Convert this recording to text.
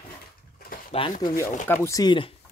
Bán thương hiệu Kabushi này.